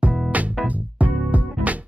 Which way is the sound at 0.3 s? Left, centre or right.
Right.